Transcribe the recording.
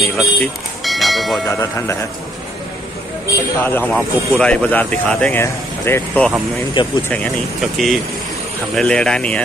नहीं लगती, यहाँ पे बहुत ज़्यादा ठंड है। आज हम आपको पूरा ही बाज़ार दिखा देंगे। रेट तो हम इनके पूछेंगे नहीं क्योंकि हमें लेना नहीं है।